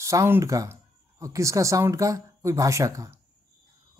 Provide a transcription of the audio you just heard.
Sound का। और किसका साउंड का? कोई भाषा का।